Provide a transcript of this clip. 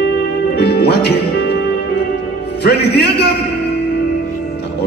Onim w'adwen. Frɛ no hia dam. Na.